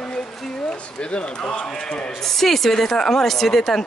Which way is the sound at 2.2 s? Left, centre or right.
Centre.